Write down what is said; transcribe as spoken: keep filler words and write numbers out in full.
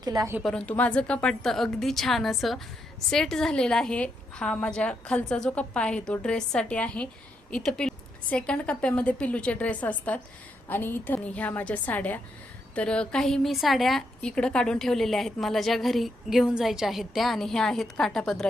केलं आहे, परंतु माझं कपाट तर अगदी छान असं सेट झालेलं आहे. हा माझ्या खालचा जो कप्पा आहे तो ड्रेससाठी आहे. इथं पिल सेकंड कप्प्यामध्ये पिल्लूचे ड्रेस असतात आणि इथं ह्या माझ्या साड्या. तर काही मी साड्या इकडं काढून ठेवलेल्या आहेत, मला ज्या घरी घेऊन जायच्या आहेत त्या. आणि ह्या आहेत काठापदरा.